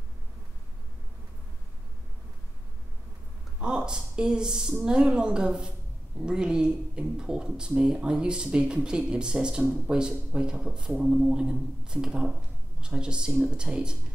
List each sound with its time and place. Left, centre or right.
3.5 s speech: centre